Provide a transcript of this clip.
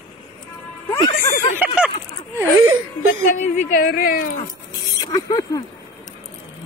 बदतमीजी कर रहे हो।